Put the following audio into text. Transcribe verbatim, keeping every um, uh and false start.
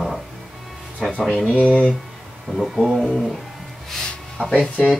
Sensor ini mendukung A P S C.